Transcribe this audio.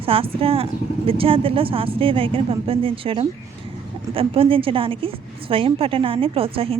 విద్యార్థుల్లో శాస్త్రీయ వైఖరిని పెంపొందించడానికి స్వయం పఠనాన్ని ప్రోత్సహించాలి.